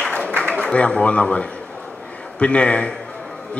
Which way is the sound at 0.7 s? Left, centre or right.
Left.